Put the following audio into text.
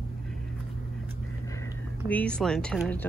These lantana